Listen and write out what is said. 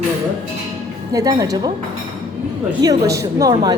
Var. Neden acaba? Yılbaşı, normal.